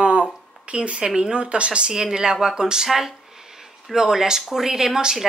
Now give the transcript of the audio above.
15 minutos así en el agua con sal. Luego la escurriremos y la